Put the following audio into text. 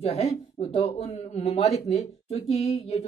जो है तो उन ममालिक ने, क्योंकि ये जो।